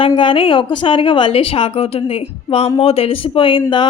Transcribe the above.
అనగానే ఒక్కసారిగా వల్లి షాక్ అవుతుంది. వామ్మో తెలిసిపోయిందా?